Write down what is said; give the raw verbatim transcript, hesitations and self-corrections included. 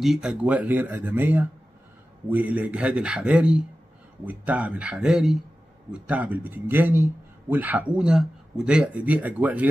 دي أجواء غير آدمية، والإجهاد الحراري والتعب الحراري والتعب البتنجاني والحقونا، ودي دي أجواء غير.